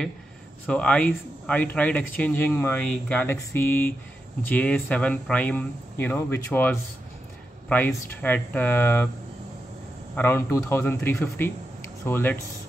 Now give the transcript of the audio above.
So I tried exchanging my Galaxy J7 Prime, which was priced at around 2350. So let's